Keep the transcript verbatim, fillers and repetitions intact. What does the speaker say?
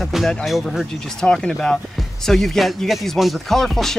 Something that I overheard you just talking about. So you've got you get these ones with colorful